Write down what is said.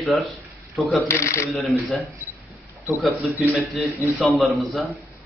Tekrar Tokatlı hemşehrilerimize, Tokatlı kıymetli insanlarımıza.